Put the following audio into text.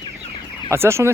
А це ж вони.